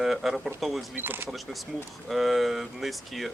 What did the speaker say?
Аеропортових злітно-посадочних смуг низки.